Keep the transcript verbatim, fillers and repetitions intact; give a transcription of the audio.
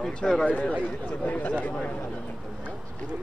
पीछे राइट।